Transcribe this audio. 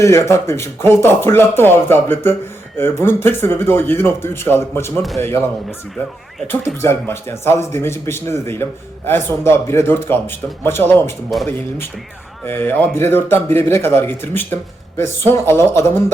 Yatak demişim. Koltuğa fırlattım abi tableti. Bunun tek sebebi de o 7.3K'lık maçımın yalan olmasıydı. Çok da güzel bir maçtı. Yani sadece damage'in peşinde de değilim. En sonunda 1'e 4 kalmıştım. Maçı alamamıştım bu arada. Yenilmiştim. Ama 1'e 4'ten 1'e 1'e kadar getirmiştim. Ve son adamın